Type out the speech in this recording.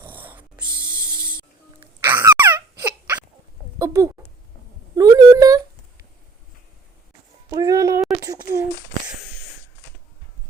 Abo. Ne oluyor lan? Uyan artık.